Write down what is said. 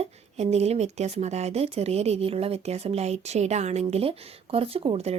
എന്തെങ്കിലും വ്യത്യാസം, അതായത് ചെറിയ രീതിയിലുള്ള വ്യത്യാസം, ലൈറ്റ് ഷെയ്ഡ് ആണെങ്കിൽ കുറച്ച് കൂടുതൽ.